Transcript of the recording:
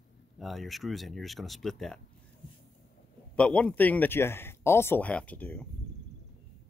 your screws in. You're just going to split that. But one thing that you also have to do